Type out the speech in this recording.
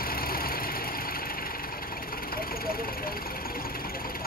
(no speech)